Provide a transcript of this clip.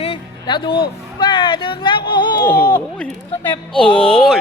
แล้วดูแม่ดึงแล้วโอ้โห โอ้โห สเต็ป โอ้โห